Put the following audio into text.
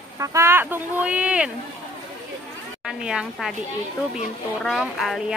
Kakak tungguin. Yang tadi itu binturong alias